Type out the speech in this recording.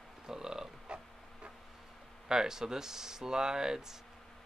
Hold up. Alright, so this slides.